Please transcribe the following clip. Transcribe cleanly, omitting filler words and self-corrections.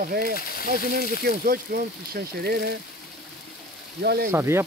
Velha, mais ou menos aqui uns 8 km de Xanxerê, né? E olha aí. Sabia.